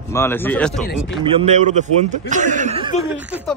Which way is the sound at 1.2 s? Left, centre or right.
Centre.